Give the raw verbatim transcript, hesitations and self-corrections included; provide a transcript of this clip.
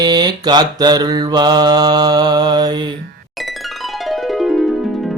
காத்தருள்வாய்.